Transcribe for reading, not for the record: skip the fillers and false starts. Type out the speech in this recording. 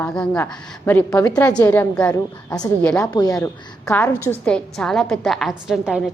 భాగంగా మరి పవిత్ర జయరాం గారు అసలు ఎలా పోయారు? కారు చూస్తే చాలా పెద్ద యాక్సిడెంట్ అయిన.